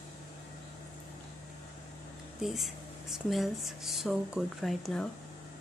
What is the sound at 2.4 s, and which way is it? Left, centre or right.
Speech, centre.